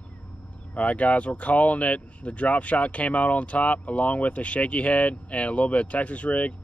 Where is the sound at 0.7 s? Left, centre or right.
Left.